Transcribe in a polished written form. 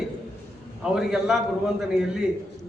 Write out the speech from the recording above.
ಅವರಿಗೆಲ್ಲ ಗುರುವಂದನೆಯಲ್ಲಿ.